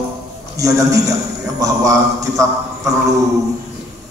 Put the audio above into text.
Iya dan tidak gitu ya, bahwa kita perlu.